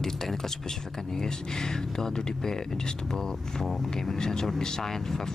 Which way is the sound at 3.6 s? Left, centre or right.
Centre.